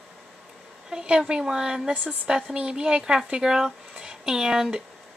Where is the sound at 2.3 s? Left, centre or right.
Centre.